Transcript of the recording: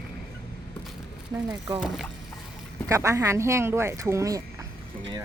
นั่นแหละกอง กับอาหารแห้งด้วยถุงนี่ ตรงนี้